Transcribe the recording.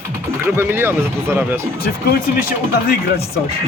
Grube miliony za to zarabiasz. Czy w końcu mi się uda wygrać coś?